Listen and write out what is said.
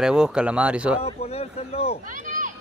Rebusca la Marisol. Ponérselo.